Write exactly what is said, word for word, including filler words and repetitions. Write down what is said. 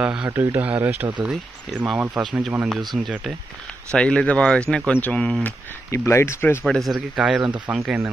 అటు ఇటు హార్వెస్ట్ అవుతుంది. ఇది మామూలు ఫస్ట్ నుంచి మనం చూసిన చోటే. సైజులు అయితే బాగా వేసినాయి. కొంచెం ఈ బ్లైట్ స్ప్రేస్ పడేసరికి కాయలు అంత ఫంక్ అయింది.